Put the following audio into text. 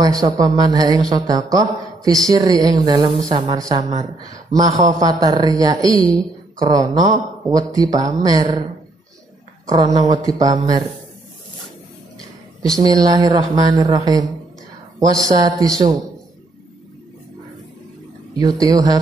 Sapa man ha ing sedekah fi sirri ing dalem samar-samar, makhafatar riyai krana wedi pamer, krana wedi pamer. Bismillahirrahmanirrahim. Wasadisu yuti'uha.